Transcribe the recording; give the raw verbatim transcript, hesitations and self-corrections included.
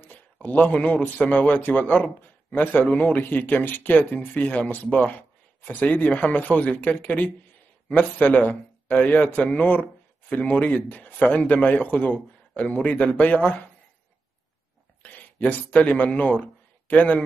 الله نور السماوات والأرض، مثل نوره كمشكاة فيها مصباح. فسيدي محمد فوزي الكركري مثل آيات النور في المريد، فعندما يأخذ المريد البيعة يستلم النور. كان.